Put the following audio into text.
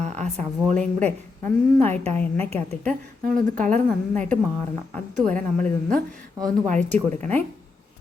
ആ സവോളയും കൂടെ നന്നായിട്ട് ആ എണ്ണയ്ക്കകത്തിട്ട് നമ്മളൊന്ന് കളർ നന്നായിട്ട് മാറണം. അതുവരെ നമ്മളിതൊന്ന് വഴറ്റി കൊടുക്കണേ.